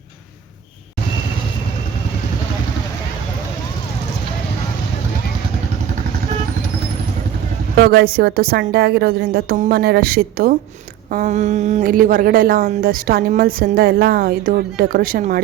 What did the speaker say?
Guys, ಇವತ್ತು Sunday ಆಗಿರೋದ್ರಿಂದ ತುಂಬಾ ರಶ್ ಇತ್ತು. ಇಲ್ಲಿ ಹೊರಗಡೆ ಎಲ್ಲ ಒಂದಷ್ಟು ಅನಿಮಲ್ಸಿಂದ ಎಲ್ಲ ಇದು ಡೆಕೋರೇಷನ್ ಮಾಡಿ.